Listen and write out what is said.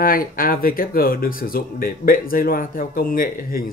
2 AWG được sử dụng để bện dây loa theo công nghệ hình.